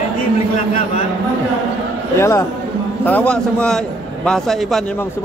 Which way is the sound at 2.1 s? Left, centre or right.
Centre.